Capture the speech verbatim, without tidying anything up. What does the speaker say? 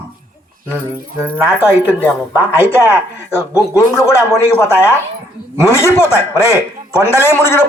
ఉమ్, నాతో అవుతుందేమబ్బా. అయితే గు- గుండ్లు కూడా మునిగిపోతాయా? మునిగిపోతాయి. ఒరే, కొండలే మునిగిన.